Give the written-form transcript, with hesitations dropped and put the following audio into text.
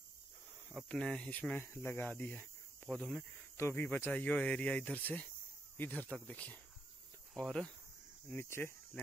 अपने इसमें लगा दी है पौधों में। तो भी बचा यो एरिया इधर से इधर तक देखिए, और नीचे।